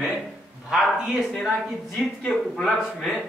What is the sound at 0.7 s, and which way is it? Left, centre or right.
Speech, centre.